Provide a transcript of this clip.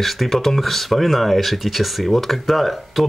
Ты потом их вспоминаешь, эти часы. Вот когда тот